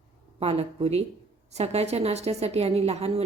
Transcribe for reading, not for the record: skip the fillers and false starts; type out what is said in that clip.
पालकपुरी सकाळच्या नाश्त्यासाठी आणि लहान.